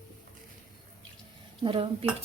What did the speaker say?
नरम पीठ.